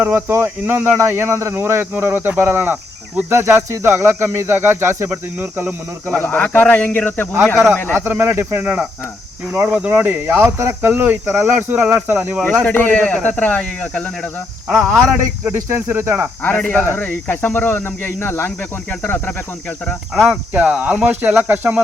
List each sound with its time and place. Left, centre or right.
0.0 s speech: right
6.1 s speech: left
7.4 s speech: centre
7.9 s speech: right
9.6 s speech: centre
12.6 s speech: left
14.7 s speech: centre
15.9 s speech: right
16.4 s speech: left
20.1 s speech: centre
20.5 s speech: right